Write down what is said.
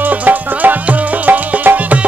وتان ٿو.